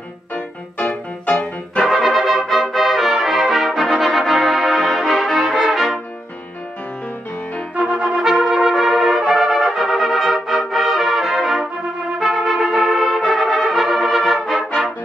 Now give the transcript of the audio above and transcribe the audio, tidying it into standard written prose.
(no speech)